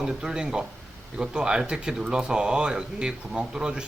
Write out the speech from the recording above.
뚫린 거 이것도 Alt키 눌러서 여기 구멍 뚫어 주시면.